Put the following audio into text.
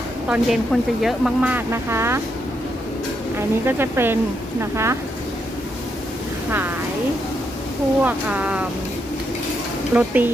ตอนเย็นคนจะเยอะมากๆนะคะ อันนี้ก็จะเป็นนะคะ ขาย พวก โรตี